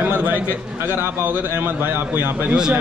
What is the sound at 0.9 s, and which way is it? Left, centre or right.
A man's voice, right.